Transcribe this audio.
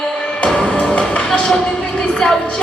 На що дивитися у